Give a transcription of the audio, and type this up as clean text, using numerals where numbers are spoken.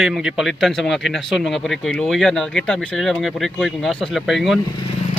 Mga gipalitan sa mga kinason, mga parikoy, luya nakakita mi sa ila, mga parikoy, kung asa sila paingon.